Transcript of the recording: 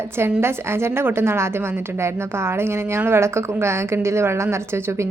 ചെണ്ട കൊട്ടുന്ന ആൾ ആദ്യം വന്നിട്ടുണ്ടായിരുന്നു. അപ്പോൾ ആളിങ്ങനെ ഞങ്ങൾ വിളക്കൊക്കെ കിണ്ടിയിൽ വെള്ളം നിറച്ച് വെച്ചു. പിന്നെ.